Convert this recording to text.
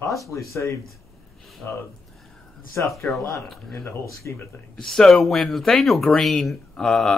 Possibly saved South Carolina in the whole scheme of things. So when Nathanael Greene